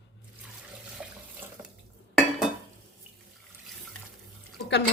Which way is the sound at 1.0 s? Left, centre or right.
Centre.